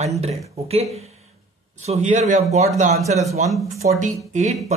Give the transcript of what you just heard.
100. Okay, so here we have got the answer as 148%